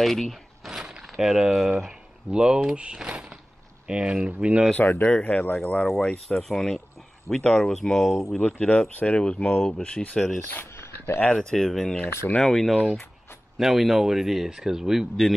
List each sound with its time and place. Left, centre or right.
0.0 s speech: centre
0.7 s a sound: centre
3.8 s speech: centre
4.7 s speech: left
5.1 s speech: centre
8.4 s speech: centre
10.7 s a sound: left
11.1 s speech: centre